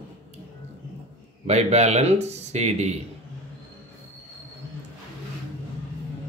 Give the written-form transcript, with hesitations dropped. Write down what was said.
By balance CD.